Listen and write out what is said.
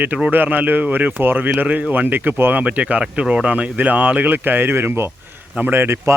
Road പറഞ്ഞാൽ ഒരു 4 wheeler വണ്ടിക്ക് പോകാൻ പറ്റിയ കറക്റ്റ് റോഡാണ്. ഇതിൽ ആളുകൾ കയറി വരുമ്പോൾ നമ്മുടെ.